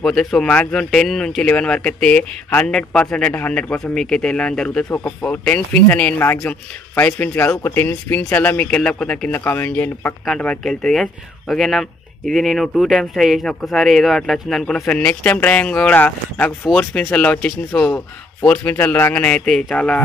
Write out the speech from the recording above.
పోతుంది. So maximum 10 నుంచి 11 వరకు అయితే 100% అంటే 100% మీకైతే వెళ్ళడం జరుగుతుంది. సో ఒక 10 స్పిన్స్ అని నేను మాక్సిమం 5 స్పిన్స్ కాదు, ఒక 10 స్పిన్స్ అలా మీకు వెళ్ళకపోతే కింద కామెంట్ చేయండి, పక్కా అంటే పక్క వెళ్తుంది గైస్. ఓకేనా? ఇది నేను 2 టైమ్స్ ట్రై చేసిన, ఒక్కసారి ఏదో అట్లా వచ్చింది అనుకున్నా. So next time try కూడా నాకు 4 స్పిన్స్ అలా వచ్చేసింది. సో 4 స్పిన్స్ అలా రాగానే అయితే చాలా.